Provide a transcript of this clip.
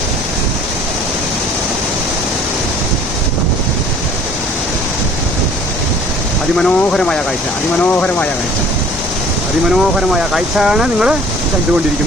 അതിമനോഹരമായ കാഴ്ച, അതിമനോഹരമായ കാഴ്ച, അതിമനോഹരമായ കാഴ്ചയാണ് നിങ്ങൾ കണ്ടുകൊണ്ടിരിക്കുന്നത്.